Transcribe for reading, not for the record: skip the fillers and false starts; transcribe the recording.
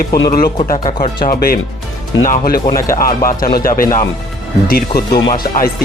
15 লক্ষ টাকা খরচা হবে, না হলে ওনাকে আর বাঁচানো যাবে না। দীর্ঘ 2 মাস।